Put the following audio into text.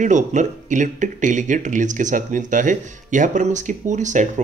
Opener electric tailgate release के साथ मिलता है। यहाँ पर हमें इसकी पूरी साइड।